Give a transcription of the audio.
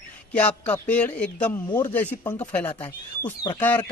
कि आपका पेड़ एकदम मोर जैसी पंख फैलाता है, उस प्रकार।